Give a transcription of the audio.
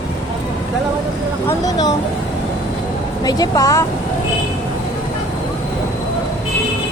Andun oh. May jeep ah.